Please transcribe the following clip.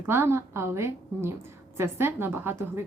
Реклама, але ні. Це все набагато глибше.